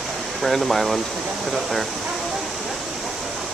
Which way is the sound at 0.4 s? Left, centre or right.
Centre.